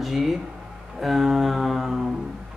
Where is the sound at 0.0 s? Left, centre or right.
Centre.